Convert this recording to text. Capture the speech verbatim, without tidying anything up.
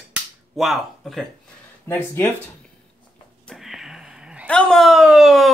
Wow. Okay. Next gift. Elmo!